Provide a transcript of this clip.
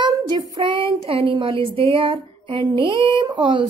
Different animal is there and name also.